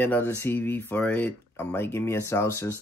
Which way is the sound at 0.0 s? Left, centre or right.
Centre.